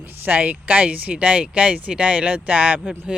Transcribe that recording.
ใส่ใกล้สิได้ใกล้สิได้แล้วจ้าเพื่อนๆ